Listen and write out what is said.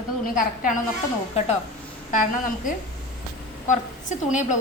തുണി കറക്റ്റാണോ എന്നൊക്കെ നോക്കട്ടോ. കാരണം നമുക്ക് കുറച്ച് തുണി.